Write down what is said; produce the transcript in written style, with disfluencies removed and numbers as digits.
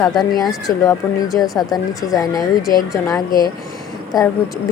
ছাতা নিয়ে আসছিল, আপু নিজেও ছাতার নিচে যায় না, ওই যে একজন আগে। তারপর।